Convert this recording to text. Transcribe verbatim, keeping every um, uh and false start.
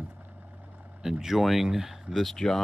Enjoying this job.